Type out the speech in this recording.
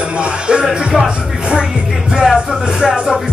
And let your conscience be free and get down to the sounds of.